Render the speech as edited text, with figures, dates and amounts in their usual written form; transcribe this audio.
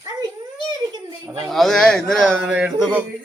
അതെ, ഇന്നലെ അങ്ങനെ എടുത്തപ്പോ.